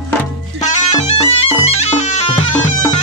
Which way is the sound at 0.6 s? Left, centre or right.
Centre.